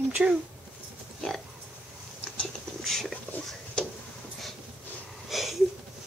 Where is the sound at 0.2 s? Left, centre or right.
Right.